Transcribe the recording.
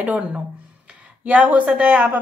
I don't know. या हो सकता है आप।